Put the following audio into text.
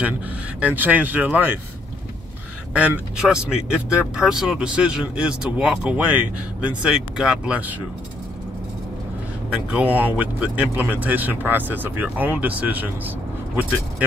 And change their life. And trust me, if their personal decision is to walk away, then say, God bless you. And go on with the implementation process of your own decisions with the